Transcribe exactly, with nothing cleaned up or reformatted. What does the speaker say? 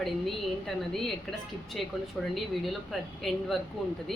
పడింది ఏంటన్నది ఎక్కడ స్కిప్ చేయకుండా చూడండి. ఈ వీడియోలో ప్రతి ఎండ్ వరకు ఉంటుంది.